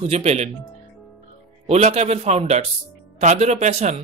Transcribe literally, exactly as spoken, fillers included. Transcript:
খুঁজে পেলেন। ওলা ক্যাবের ফাউন্ডার্স, তাদেরও প্যাশন।